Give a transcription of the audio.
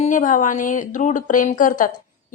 अनन्य भावाने दृढ प्रेम करतात.